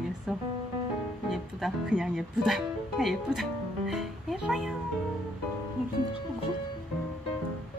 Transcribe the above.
모르겠어. 예쁘다. 그냥 예쁘다. 그냥 예쁘다. 예뻐요.